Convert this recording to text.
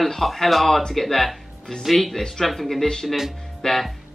hella hard to get their physique, their strength and conditioning, their